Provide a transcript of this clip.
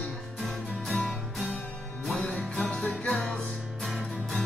When it comes to girls.